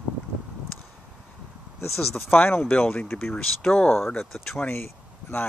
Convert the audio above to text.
This is the final building to be restored at the 29